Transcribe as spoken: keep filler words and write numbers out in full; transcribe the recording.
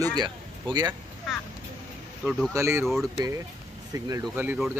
क्या हो गया? हाँ। तो ढोकाली रोड पे सिग्नल, ढोकाली रोड।